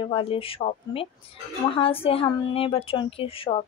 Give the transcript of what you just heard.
वाले शॉप में। वहाँ से हमने बच्चों की शॉप।